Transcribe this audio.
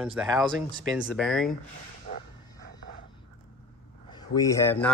Runs the housing, spins the bearing. We have not.